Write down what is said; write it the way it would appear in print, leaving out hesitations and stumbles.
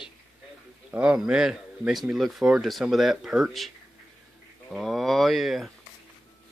Oh man, it makes me look forward to some of that perch. Oh yeah.